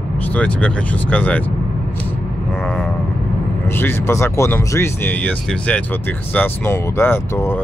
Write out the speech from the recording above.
Что я тебе хочу сказать? Жизнь по законам жизни, если взять вот их за основу, да, то